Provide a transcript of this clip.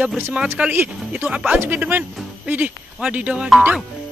Bersemangat sekali. Ih, itu apaan Spiderman? Widih, wadidaw, wadidaw.